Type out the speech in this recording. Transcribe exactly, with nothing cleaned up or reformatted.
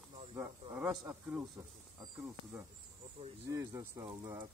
Да, раз, открылся, открылся, да. Здесь достал, да.